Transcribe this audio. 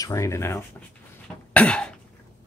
It's raining out.